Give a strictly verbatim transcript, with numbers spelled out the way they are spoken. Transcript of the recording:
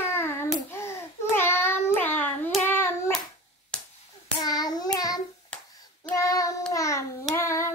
Meow, meow, meow, meow, meow, meow, meow, meow.